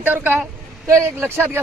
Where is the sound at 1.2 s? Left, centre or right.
Right.